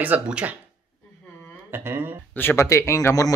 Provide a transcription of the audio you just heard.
Lizat buče? Zdaj še pa te enega moramo.